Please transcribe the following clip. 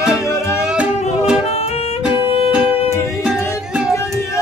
Llorando. Dile que